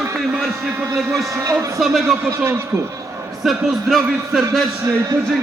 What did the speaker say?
Marsz Niepodległości od samego początku. Chcę pozdrowić serdecznie i podziękować.